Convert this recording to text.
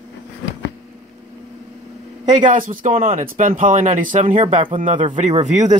Hey guys, what's going on? It's Ben Polly97 here, back with another video review. This